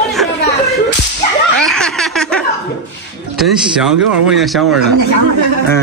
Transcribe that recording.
真香，给我闻见香味了。嗯。